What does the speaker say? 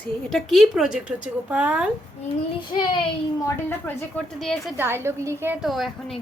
এটা কি প্রজেক্ট হচ্ছে গোপাল? ইংলিশে এই মডেলটা প্রজেক্ট করতে দিয়েছে ডায়লগ লিখে, তো এখন।